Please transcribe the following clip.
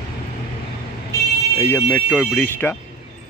এই যে মেট্রোর ব্রিজটা।